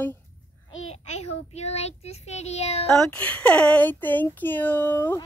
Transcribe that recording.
I hope you like this video. Okay, thank you.